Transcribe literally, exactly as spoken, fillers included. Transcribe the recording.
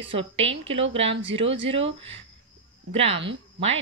So ten kilogram zero zero gram minus.